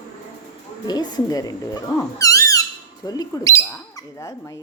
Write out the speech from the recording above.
பேசுங்க ரெண்டு பேரும், சொல்லி கொடுப்பா ஏதாவது.